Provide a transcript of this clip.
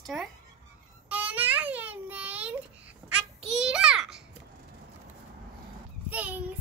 And I am named Akira. Things.